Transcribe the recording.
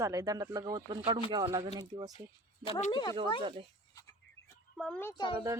झालंय. दंडातलं गवत पण काढून घ्यावं लागेल एक दिवस. हे दंडात किती गवत झालंय. मम्मी. सारं दंड.